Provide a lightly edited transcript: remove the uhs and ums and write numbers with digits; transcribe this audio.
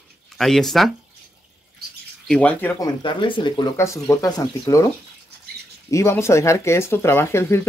Ahí está. Igual quiero comentarles, se le coloca sus gotas anticloro. Y vamos a dejar que esto trabaje el filtro.